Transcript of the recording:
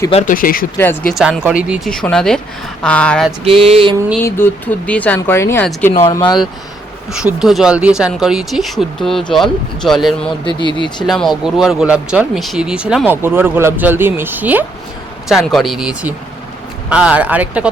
এবার তো সেই সূত্রে আজকে চান করিয়ে দিয়েছি সোনাদের। আর আজকে এমনি দুধ টুধ দিয়ে চান করেনি, আজকে নর্মাল শুদ্ধ জল দিয়ে চান করিয়েছি। শুদ্ধ জলের মধ্যে দিয়ে দিয়েছিলাম অগরু আর গোলাপ জল মিশিয়ে দিয়েছিলাম, অগরু আর গোলাপ জল দিয়ে মিশিয়ে চান করিয়ে দিয়েছি। আর আরেকটা কথা।